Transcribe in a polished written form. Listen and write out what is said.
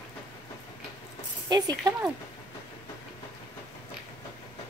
Izzy, come on.